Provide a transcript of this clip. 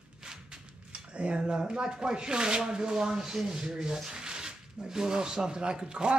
And I'm not quite sure what I want to do along the seams here yet. Might do a little something. I could